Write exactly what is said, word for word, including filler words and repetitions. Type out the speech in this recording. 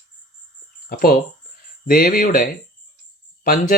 അപ്പോൾ ദേവിയുടെ പഞ്ച.